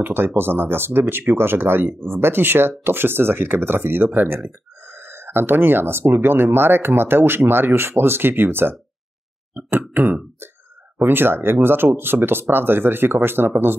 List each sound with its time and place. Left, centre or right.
0.0 s speech: right